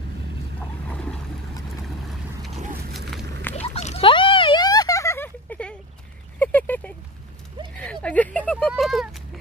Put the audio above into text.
Ay!